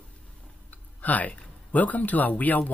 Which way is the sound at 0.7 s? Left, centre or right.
Left.